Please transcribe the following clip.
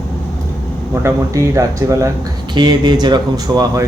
মোটামুটি রাত্রিবেলা খেয়ে দিয়ে যেরকম শোয়া হয়।